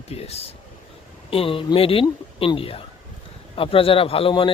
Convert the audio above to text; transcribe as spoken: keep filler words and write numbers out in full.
U P S, made in India. আপনারা যারা ভালো মানের।